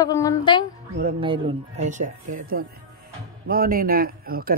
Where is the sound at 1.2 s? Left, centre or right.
Centre.